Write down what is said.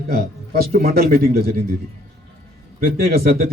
First mandal మీటింగ్లో జరిగింది ఇది. ప్రత్యేక శ్రద్ధ.